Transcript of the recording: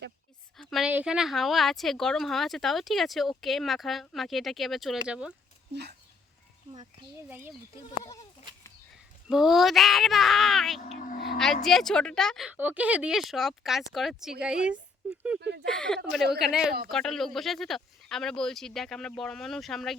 মানে এখানে হাওয়া আছে, গরম হাওয়া আছে, তাও ঠিক আছে। ওকে মাখিয়ে টাকিয়ে আবার চলে যাব। মাখাইয়ে যাইয়ে ভূতের ভয়। ভূতের ভয়। আর যে ছোটটা, ওকে দিয়ে সব কাজ করাচ্ছি গাইস। মানে ওখানে কটা লোক বসে আছে, তো আমরা বলছি দেখ আমরা বড় মানুষ, আমরা।